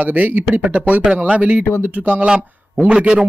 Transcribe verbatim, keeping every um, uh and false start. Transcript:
இப்படிப்பட்ட புகைப்படங்கள்லாம் வெளியிட்டு வந்துட்டு இருக்காங்களாம். உங்களுக்கே ரொம்ப